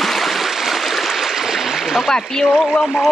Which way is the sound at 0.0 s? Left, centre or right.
Centre.